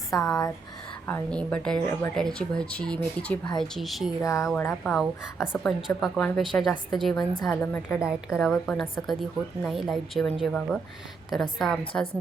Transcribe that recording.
सार आणि बटाट्याची भजी, मेथीची भाजी, शिरा, वडापाव असं पंचपक्वान्नपेक्षा जास्त जेवण झालं. म्हटलं डाएट करावं, पण असं कधी होत नाही, लाईट जेवण जेवावं. तर असा आमचाच.